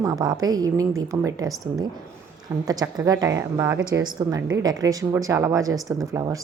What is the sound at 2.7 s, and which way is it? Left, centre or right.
Speech, centre.